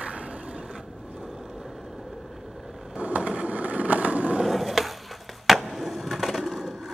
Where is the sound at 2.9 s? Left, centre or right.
Right.